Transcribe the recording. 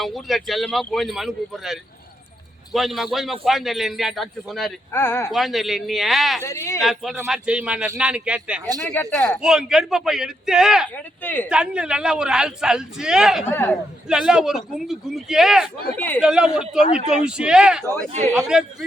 வீட்டுக்கார செல்லமா கோவிந்தமான்னு கூப்பிடுறாரு. கோவிந்தமா கோவிந்தமா, குழந்தை இல்லை இல்லையா டாக்டர் சொன்னாரு. குழந்தை இல்லை இல்லையா, நான் சொல்ற மாதிரி செய்யுமான்னாரு. நான் கேட்டேன். என்ன கேட்ட? உன் கர்ப்பப்பை எடுத்து எடுத்து தண்ணி நல்லா ஒரு அலசு அலசு, நல்லா ஒரு குங்கு குமுக்கி, நல்லா ஒரு தொவி தொவிச்சு, அப்படியே.